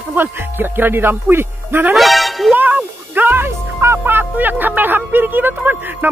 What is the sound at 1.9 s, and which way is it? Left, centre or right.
Speech, centre.